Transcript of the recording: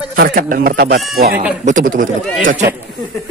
Harkat dan martabat. Wah, betul betul betul, betul. Cocok.